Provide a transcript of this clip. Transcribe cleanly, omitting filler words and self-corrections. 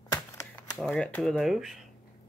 So I got two of those.